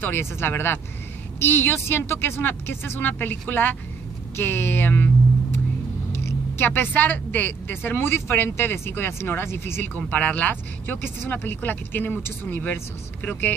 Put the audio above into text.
Esa es la verdad. Y yo siento que esta es una película que a pesar de ser muy diferente de Cinco días sin horas, difícil compararlas, yo creo que esta es una película que tiene muchos universos. Creo que